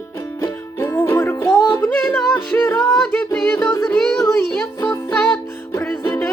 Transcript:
У Верховній нашій Раді підозрілий є сосед, президент.